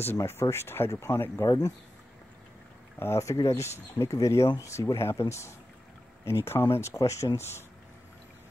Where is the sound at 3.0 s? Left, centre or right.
Left.